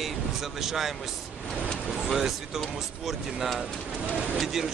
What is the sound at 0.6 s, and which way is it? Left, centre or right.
Speech, centre.